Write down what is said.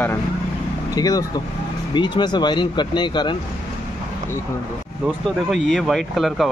कारण, ठीक है दोस्तों, बीच में से वायरिंग कटने के कारण, एक मिनट दोस्तों, देखो ये वाइट कलर का।